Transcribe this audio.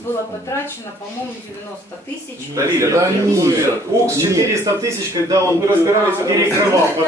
Было потрачено, по-моему, 90 тысяч. Да, Лиля, Да нет. УКС 400 тысяч, когда он Мы разбирались, перекрывал.